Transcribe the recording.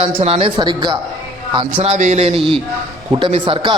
అంచనానే సరిగ్గా అంచనా వేయలేని ఈ కూటమి సర్కార్.